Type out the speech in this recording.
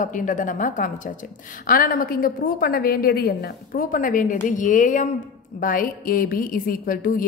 அப்படின்றத நம்ம காமிச்சாச்சு. ஆனால் நமக்கு இங்கே ப்ரூவ் பண்ண வேண்டியது என்ன? ப்ரூவ் பண்ண வேண்டியது AM by AB is equal to.